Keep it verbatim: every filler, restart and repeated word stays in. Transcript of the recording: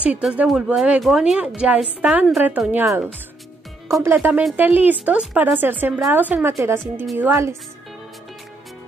De bulbo de begonia ya están retoñados, completamente listos para ser sembrados en materas individuales.